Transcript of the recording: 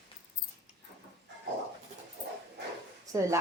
चला.